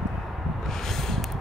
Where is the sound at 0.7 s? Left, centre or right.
Centre.